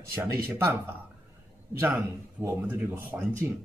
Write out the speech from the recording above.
想了一些办法，让我们的这个环境。